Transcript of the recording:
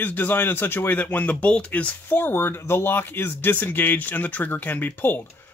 Is designed in such a way that when the bolt is forward, the lock is disengaged and the trigger can be pulled.